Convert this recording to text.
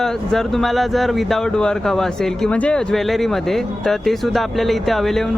जर तुम्हाला जर विदाऊट वर्क हवा असेल की म्हणजे ज्वेलरीमध्ये, तर ते सुद्धा आपल्याला इथे अवेलेबल.